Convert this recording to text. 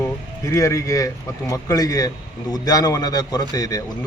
ಹಿರಿಯರಿಗೆ ಮತ್ತು ಮಕ್ಕಳಿಗೆ ಒಂದು ಉದ್ಯಾನವನದ ಕೊರತೆ ಇದೆ. ಒಂದು.